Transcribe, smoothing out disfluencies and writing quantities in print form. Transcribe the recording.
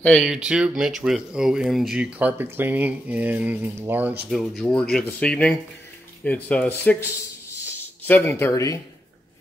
Hey YouTube, Mitch with OMG Carpet Cleaning in Lawrenceville, Georgia this evening. It's 7:30.